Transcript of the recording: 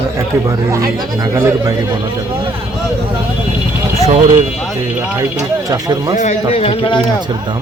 একেবারে নাগালের বাইরে বলা যাবে। শহরের যে হাইব্রিড চাষের মাছ, তার থেকে এই মাছের দাম।